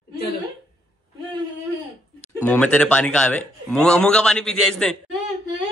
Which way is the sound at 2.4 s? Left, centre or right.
Centre.